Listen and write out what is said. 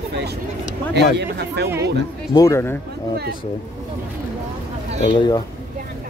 Fashion. RM Rafael Moura. Moura, né? Ah, pessoal. Olha aí, ó.